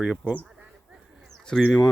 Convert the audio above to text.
അപ്പോൾ.